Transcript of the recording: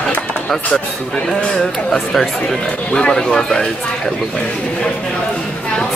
I start suiting up. I start suiting up. We about to go outside. It's hella windy. It's